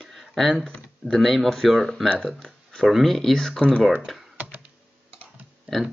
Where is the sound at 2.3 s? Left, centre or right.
Centre.